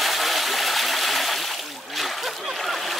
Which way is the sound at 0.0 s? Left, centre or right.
Centre.